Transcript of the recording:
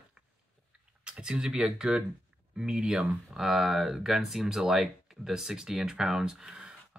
It seems to be a good medium. Gun seems to like the 60 inch pounds.